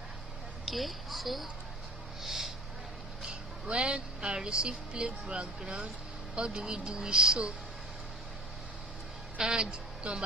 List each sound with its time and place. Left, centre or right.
0.7 s a woman's voice: centre
2.2 s a sound: centre
3.3 s speech: right
6.3 s a woman's voice: right
9.4 s speech: right